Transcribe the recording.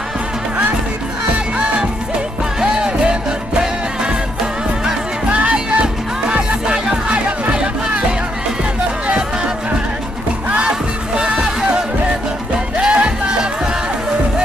I see fire in the dead man's eyes. I see fire, fire, fire, fire, fire, fire in the dead man's eyes. I see fire in the dead man's eyes.